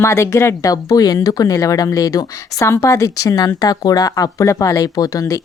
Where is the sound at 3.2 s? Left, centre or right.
Left.